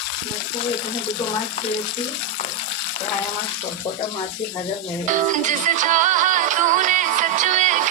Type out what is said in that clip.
দেখো, এখানে দুটো মাছ ছেড়েছি, প্রায় আমার সবকটা মাছই ভাজা হয়ে গেছে। जिसे चाहा तूने सच में।